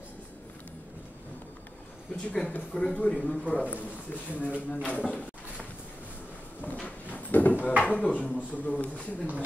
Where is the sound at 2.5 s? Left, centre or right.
Left.